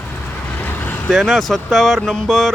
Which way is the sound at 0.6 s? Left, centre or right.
Left.